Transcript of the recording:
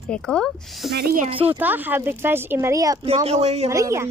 ليكو ماريا مبسوطة، حابة تفاجئي ماريا. ماما ماريا.